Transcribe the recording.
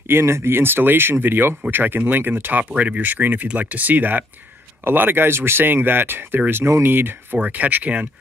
In the installation video, which I can link in the top right of your screen if you'd like to see that, a lot of guys were saying that there is no need for a catch can.